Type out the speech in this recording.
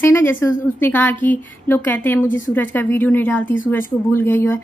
ना, जैसे उसने कहा कि लोग कहते हैं मुझे सूरज का वीडियो नहीं डालती, सूरज को भूल गई है।